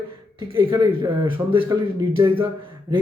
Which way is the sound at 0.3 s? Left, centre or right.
Centre.